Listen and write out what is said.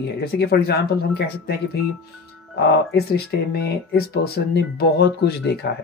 है। जैसे कि फॉर एग्जांपल हम कह सकते हैं कि भाई इस रिश्ते में इस पर्सन ने बहुत कुछ देखा है।